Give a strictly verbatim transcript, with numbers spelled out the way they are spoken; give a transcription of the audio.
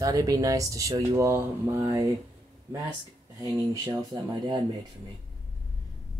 Thought it'd be nice to show you all my mask hanging shelf that my dad made for me.